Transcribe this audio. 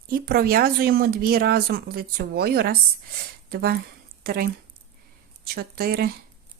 І пров'язуємо дві разом лицьовою. Раз, два, три, чотири.